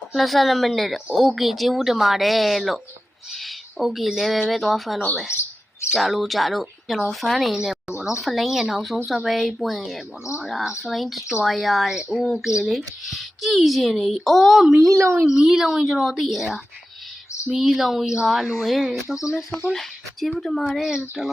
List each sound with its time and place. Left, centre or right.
0.1 s speech: centre
14.8 s speech: right
15.3 s speech: centre